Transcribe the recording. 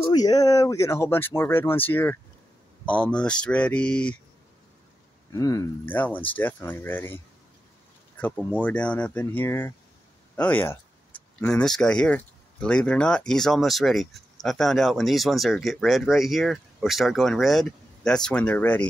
Yeah, we're getting a whole bunch more red ones here. Almost ready. That one's definitely ready. A couple more down up in here. Oh yeah. And then this guy here, believe it or not, he's almost ready. I found out when these ones are get red right here, or start going red, that's when they're ready.